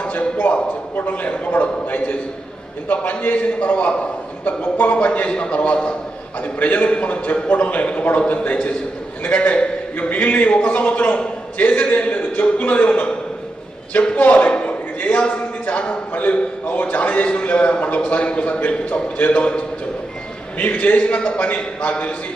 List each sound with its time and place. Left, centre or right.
0.0 s a sound: left
0.9 s a sound: left
2.9 s a man's voice: left
4.5 s a man's voice: left
9.2 s a man's voice: left
14.1 s a man's voice: left
14.6 s a sound: left
16.1 s a man's voice: left
20.8 s a man's voice: left